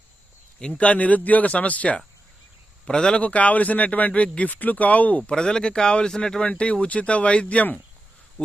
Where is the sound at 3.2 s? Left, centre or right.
Left; by 6.4 s centre.